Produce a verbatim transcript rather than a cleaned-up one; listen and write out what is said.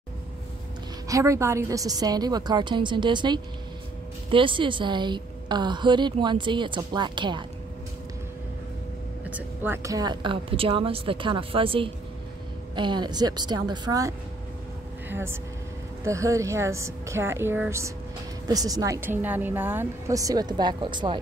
Hey everybody, this is Sandy with Cartoons and Disney. This is a, a hooded onesie. It's a black cat. It's a black cat uh, pajamas. They're kind of fuzzy, and it zips down the front. Has the hood has cat ears. This is nineteen ninety-nine. Let's see what the back looks like.